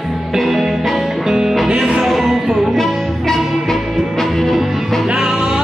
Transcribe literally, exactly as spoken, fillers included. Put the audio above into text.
This old fool.